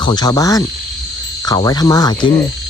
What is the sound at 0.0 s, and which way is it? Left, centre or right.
Speech, centre.